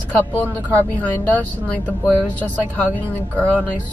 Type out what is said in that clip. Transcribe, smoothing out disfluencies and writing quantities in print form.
Couple in the car behind us, and like the boy was just like hugging the girl, and I